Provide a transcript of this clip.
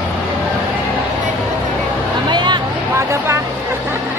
Mamaya, maaga pa.